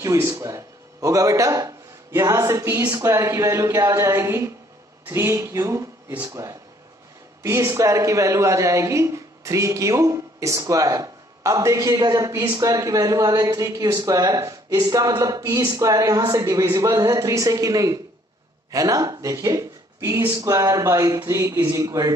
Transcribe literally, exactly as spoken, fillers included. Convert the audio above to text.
Q square होगा बेटा। यहां से पी स्क्वायर की वैल्यू क्या आ जाएगी, three Q square. P square की वैल्यू आ जाएगी three Q square. अब देखिएगा जब पी स्क्वायर की वैल्यू आ गई three Q square, इसका मतलब पी स्क्वायर यहां से डिविजिबल है थ्री से कि नहीं, है ना। देखिए P square by three is equal.